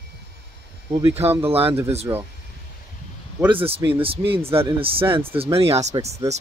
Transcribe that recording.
will become the land of Israel. What does this mean? This means that in a sense, there's many aspects to this,